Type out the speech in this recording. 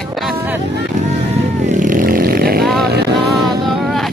Shout out, shout out. Alright.